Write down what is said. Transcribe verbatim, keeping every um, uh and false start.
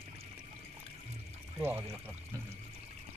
Dua kali makan.